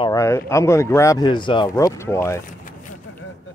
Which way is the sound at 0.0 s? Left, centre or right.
Centre.